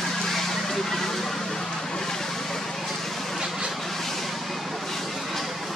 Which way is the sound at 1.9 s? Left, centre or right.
Centre.